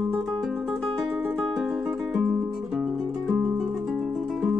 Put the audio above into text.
(no speech)